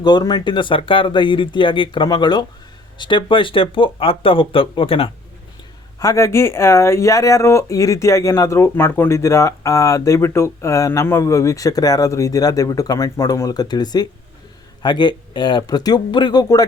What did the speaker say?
ಗೌರ್ಮೆಂಟಿಂದ, ಸರ್ಕಾರದ ಈ ರೀತಿಯಾಗಿ ಕ್ರಮಗಳು step by step ಆಗ್ತಾ ಹೋಗ್ತವೆ, ಓಕೆನಾ? ಹಾಗಾಗಿ ಯಾರ್ಯಾರು ಈ ರೀತಿಯಾಗಿ ಏನಾದರೂ ಮಾಡ್ಕೊಂಡಿದ್ದೀರಾ, ದಯವಿಟ್ಟು ನಮ್ಮ ವೀಕ್ಷಕರು ಯಾರಾದರೂ ಇದ್ದೀರಾ, ದಯವಿಟ್ಟು ಕಮೆಂಟ್ ಮಾಡೋ ಮೂಲಕ ತಿಳಿಸಿ. ಹಾಗೆ ಪ್ರತಿಯೊಬ್ಬರಿಗೂ ಕೂಡ.